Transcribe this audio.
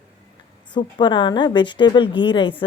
சூப்பரான vegetable key rice.